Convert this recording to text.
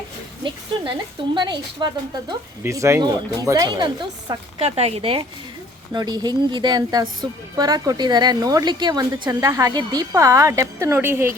Next ನನಗೆ ತುಂಬಾನೇ ಇಷ್ಟವಾದಂಥದ್ದು. Design ತುಂಬಾ. ಡಿಸೈನ್ ಅಂತೂ ಸಖತ್ತಾಗಿದೆ ನೋಡಿ, ಹೆಂಗಿದೆ ಅಂತ ಸೂಪರಾಗಿ ಕೊಟ್ಟಿದ್ದಾರೆ. ನೋಡ್ಲಿಕ್ಕೆ ಒಂದು ಚಂದ. ಹಾಗೆ ದೀಪ ಡೆಪ್ತ್ ನೋಡಿ ಹೇಗೆ.